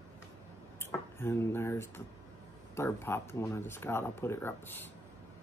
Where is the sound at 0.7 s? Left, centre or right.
Centre.